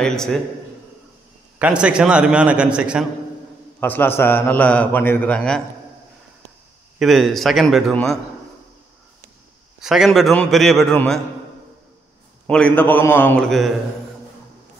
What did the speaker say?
Tiles கன்ஸ்ட்ரக்ஷனும் அருமையான construction, first கிளாஸாக நல்லா பண்ணியிருக்கிறாங்க. இது second bedroom. Second bedroom பெரிய பெட்ரூமு. உங்களுக்கு இந்த பக்கமும் உங்களுக்கு.